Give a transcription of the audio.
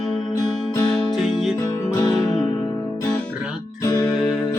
จะยึดมั่น รักเธอ